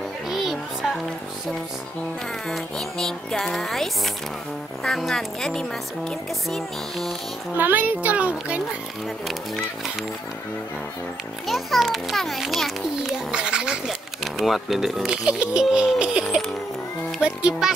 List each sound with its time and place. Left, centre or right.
0.3 s music: centre
2.4 s a child's voice: centre
7.5 s a child's voice: right
11.4 s a child's voice: centre